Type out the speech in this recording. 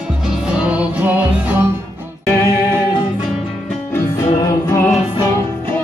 Tus ojos son. Tus ojos son.